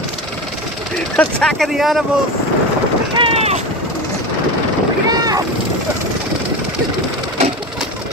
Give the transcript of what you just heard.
Attack of the animals!